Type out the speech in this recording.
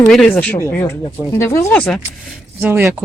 Вилізе, щоб Юр. Не вилазить. Взяли яку.